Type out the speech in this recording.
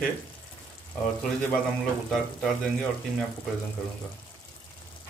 और थोड़ी देर बाद हम लोग उतार देंगे और फिर मैं आपको प्रेजेंट करूँगा।